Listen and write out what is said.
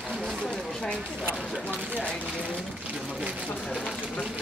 Remember the train stopped at one thing.